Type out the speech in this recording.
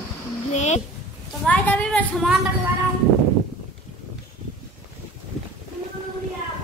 Grey. तो guys अभी मैं सामान रखवा रहा हूँ।